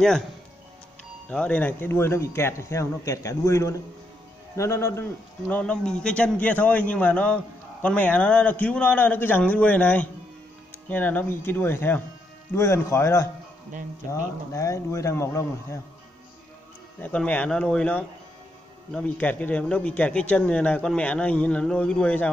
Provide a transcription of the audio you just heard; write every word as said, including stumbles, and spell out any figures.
Nhá. Đó, đây này, cái đuôi nó bị kẹt, thấy không? Nó kẹt cả đuôi luôn đấy. Nó nó nó nó nó bị cái chân kia thôi, nhưng mà nó con mẹ nó nó cứu nó nó cứ giằng cái đuôi này. Thế là nó bị cái đuôi, thấy không? Đuôi gần khỏi rồi. Đang chuẩn bị mọc. Đó, đấy, đuôi đang mọc lông rồi, thấy không? Đấy, con mẹ nó nuôi nó nó bị kẹt cái nó bị kẹt cái chân này là con mẹ nó hình như là nuôi cái đuôi hay sao.